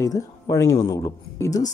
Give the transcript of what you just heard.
ഇത് വഴങ്ങി വന്നോളും. ഇത്.